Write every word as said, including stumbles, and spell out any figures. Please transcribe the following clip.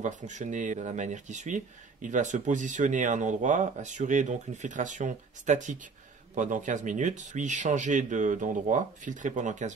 Va fonctionner de la manière qui suit. Il va se positionner à un endroit, assurer donc une filtration statique pendant quinze minutes, puis changer d'endroit, filtrer pendant quinze